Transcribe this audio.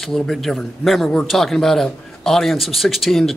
A little bit different. Remember, we're talking about an audience of 16 to